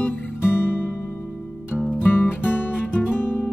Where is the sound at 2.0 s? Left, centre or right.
Left.